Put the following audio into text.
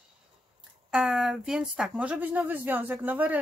Więc tak, może być nowy związek, nowa